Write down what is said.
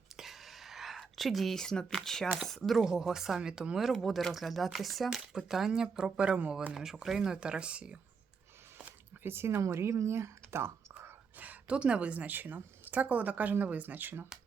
Чи дійсно під час другого саміту миру буде розглядатися питання про перемовини між Україною та Росією? Офіційному рівні так. Тут не визначено. Ця колода каже, не визначено.